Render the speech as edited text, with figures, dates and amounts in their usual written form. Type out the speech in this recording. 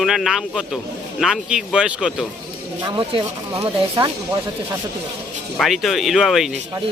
ওনার নাম কত? নাম কি, বয়স কত? নাম হচ্ছে মোহাম্মদ এহসান, বয়স হচ্ছে 67 বছর। বাড়ি তো ইলুয়াবাড়ি নেই? বাড়ি।